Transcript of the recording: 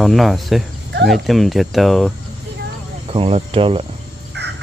Nó sẽ mấy tiếng mình sẽ tàu không là trâu lại.